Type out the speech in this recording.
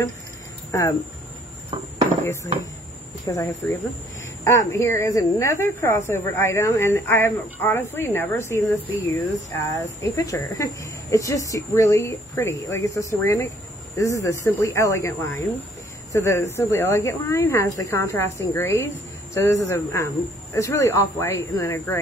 Obviously, because I have three of them. Here is another crossover item, and I've honestly never seen this be used as a pitcher. It's just really pretty. Like, it's a ceramic. This is the Simply Elegant line. So the Simply Elegant line has the contrasting grays. So this is a, it's really off-white and then a gray.